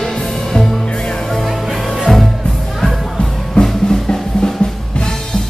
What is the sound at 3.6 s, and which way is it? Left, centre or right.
Music, centre.